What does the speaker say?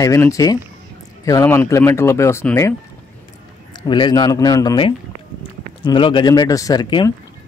Highway నుంచి కేవలం 1 kilometre లోపే వస్తుంది. విలేజ్ ఆనుకునే ఉంటుంది. ఇందులో గజం రేట్ వచ్చేసరికి